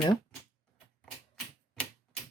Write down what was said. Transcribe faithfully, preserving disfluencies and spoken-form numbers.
No?